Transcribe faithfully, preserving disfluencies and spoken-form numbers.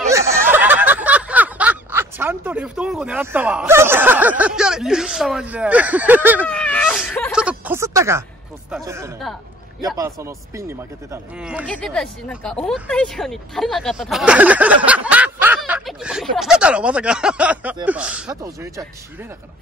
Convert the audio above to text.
ちゃんとレフト方向狙ったわ。ビビったマジで。ちょっとこすったか。こすったちょっとね。やっぱそのスピンに負けてたね。負けてたし、なんか思った以上に垂れなかった。球が。来てたろまさか。やっぱ佐藤純一はキレだから。